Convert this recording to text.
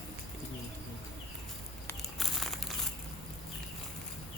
Ini.